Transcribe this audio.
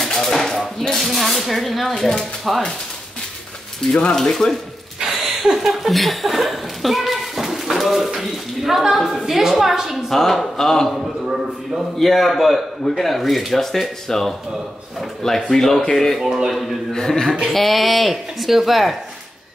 Other stuff. You guys even have detergent now that you have pod? You don't have liquid? What about the feet? You How about dishwashing soap? Huh? Put the rubber feet on? Yeah, but we're gonna readjust it, so Oh, okay. Like relocate it. Or like you did your own. Hey, Scooper.